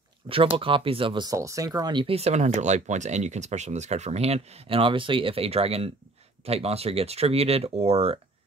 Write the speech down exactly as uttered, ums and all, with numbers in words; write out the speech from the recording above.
Triple copies of Assault Synchron. You pay seven hundred life points and you can special summon this card from your hand. And obviously, if a dragon type monster gets tributed or